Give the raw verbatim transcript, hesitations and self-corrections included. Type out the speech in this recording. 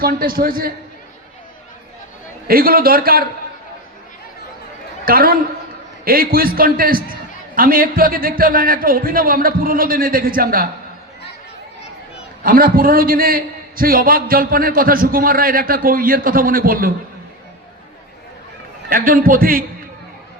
Contest হয়েছে। এইগুলো দরকার, কারণ এই কুইজ কন্টেস্ট আমি একটু আগে দেখতে পেলাম একটা অভিনব, আমরা পুরোনো দিনে দেখেছি, আমরা আমরা পুরোনো দিনে সেই অবাক জলপানের কথা, সুকুমার রায়ের একটা ইয়ের কথা মনে পড়লো। একজন পথিক।